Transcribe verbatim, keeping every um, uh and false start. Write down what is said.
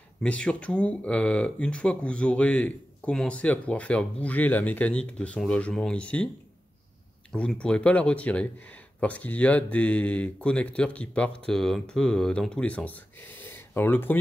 Mais surtout, euh, une fois que vous aurez commencé à pouvoir faire bouger la mécanique de son logement ici, vous ne pourrez pas la retirer parce qu'il y a des connecteurs qui partent un peu dans tous les sens. Alors le premier